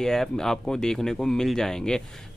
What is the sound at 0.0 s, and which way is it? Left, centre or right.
Speech, centre.